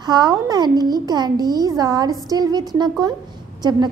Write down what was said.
How many candies are still with Nakul? जब